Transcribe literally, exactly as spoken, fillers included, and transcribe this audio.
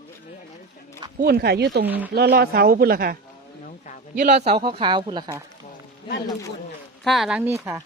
พูนค่ะอยู่ตรงล้อๆเสาพุ่นละค่ะ อยู่ล้อเสาขาวๆพุ่นละค่ะ ค่ะหลังนี้ค่ะ